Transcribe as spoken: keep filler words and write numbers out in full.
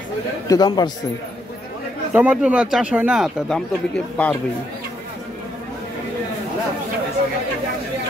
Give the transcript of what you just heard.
একটু দাম বাড়ছে। টমেটো চাষ হয় না, তা দাম তো বিকে বাড়বেই।